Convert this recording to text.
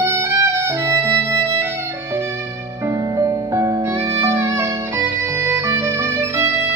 (no speech)